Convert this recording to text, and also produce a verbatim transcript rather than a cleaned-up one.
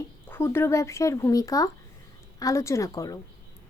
ক্ষুদ্র ব্যবসায়ের ভূমিকা আলোচনা করো।